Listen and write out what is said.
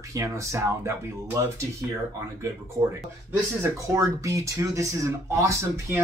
Piano sound that we love to hear on a good recording. This is a Korg B2. This is an awesome piano.